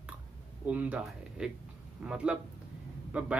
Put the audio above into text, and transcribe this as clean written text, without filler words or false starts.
उम्दा है। एक मतलब मैं।